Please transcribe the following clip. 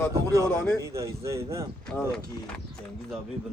Doğru olanı. Bir de izle edin. Evet. Belki Cengiz abi.